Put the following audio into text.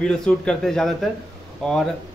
Video shoot करते हैं ज़्यादातर। और।